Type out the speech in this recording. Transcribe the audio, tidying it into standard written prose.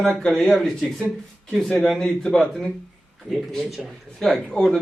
Çanakkale'ye yerleşeceksin. Kimselerle irtibatını Niye Çanakkale? Ya orada.